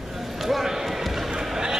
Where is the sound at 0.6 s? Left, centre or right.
Centre.